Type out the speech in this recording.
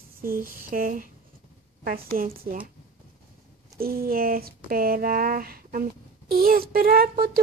Exige paciencia y esperar por tu.